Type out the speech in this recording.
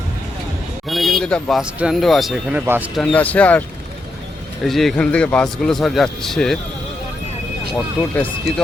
এখানে কিন্তু এটা বাস স্ট্যান্ডও আছে, এখানে বাস স্ট্যান্ড আছে। আর এই যে এখান থেকে বাসগুলো সব যাচ্ছে, অটো ট্যাক্সি তো।